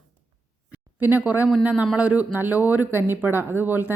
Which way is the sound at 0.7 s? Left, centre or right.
Right.